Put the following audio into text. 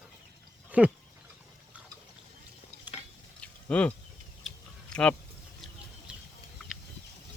Sarap.